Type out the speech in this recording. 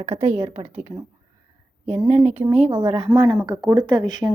பழக்கத்தை ஏற்படுத்திக்கணும். என்னென்னைக்குமே வல்ல ரஹ்மான் நமக்கு கொடுத்த விஷயங்கள்.